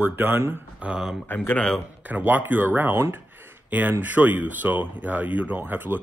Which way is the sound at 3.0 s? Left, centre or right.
Right.